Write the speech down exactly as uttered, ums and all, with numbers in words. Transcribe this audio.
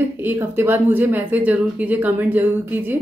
एक हफ्ते बाद मुझे मैसेज ज़रूर कीजिए, कमेंट ज़रूर कीजिए।